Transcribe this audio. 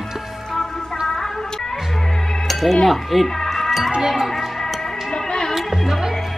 Hey, មក eat. Yeah. លុកមកលុក។